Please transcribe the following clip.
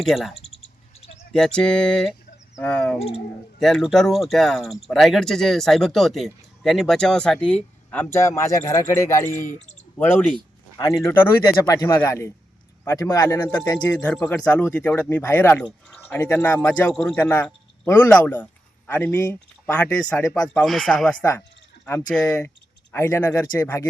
केला. त्याचे त्या लुटारू, त्या रायगडचे जे साईभक्त होते, त्यांनी बचावासाठी माझ्या घराकडे गाडी वळवली आणि लुटारूही त्याच्या पाठीमागं आले. पाठीमागं आल्यानंतर त्यांची धरपकड चालू होती. तेवढ्यात मी बाहेर आलो आणि त्यांना मजाव करून त्यांना पळून लावलं. आणि मी पहाटे 5:30 5:45 वाजता आमचे अहिल्यानगरचे भागी.